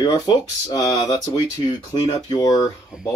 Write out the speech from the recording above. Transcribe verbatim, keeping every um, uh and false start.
Here you are, folks. Uh, that's a way to clean up your ball.